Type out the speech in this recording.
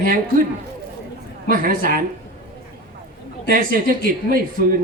พงขึ้น มหาศาล แต่เศรษฐกิจไม่ฟื้น